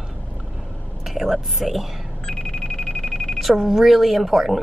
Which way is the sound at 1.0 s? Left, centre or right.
Centre.